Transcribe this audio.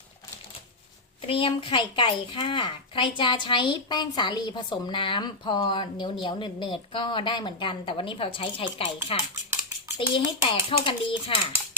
เตรียมไข่ไก่ค่ะ ใครจะใช้แป้งสาลีผสมน้ำพอเหนียวเหนียวหนืดหนืดๆก็ได้เหมือนกัน แต่วันนี้เราใช้ไข่ไก่ค่ะ ตีให้แตกเข้ากันดีค่ะ